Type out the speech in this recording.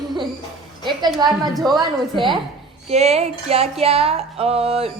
એક જ વારમાં જોવાનું છે કે ક્યાં ક્યાં.